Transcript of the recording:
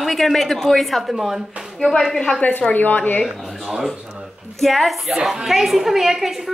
We're going to make the boys have them on. You're both going to have glitter on you, aren't you? No. Yes. Yeah. Casey, come here. Casey, come